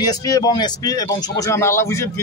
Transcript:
DSP এবং SP এবং সবার সঙ্গে আমরা আলাপ হয়েছে।